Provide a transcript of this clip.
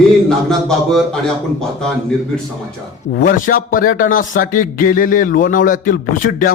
मी नागनाथ बाबर आणि आपण पाहता निर्भीड समाचार. वर्षा पर्यटनासाठी गेलेले लोणावळ्यातील भुशी डॅम.